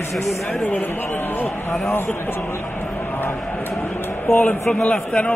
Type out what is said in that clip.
I know. Ball in from the left then.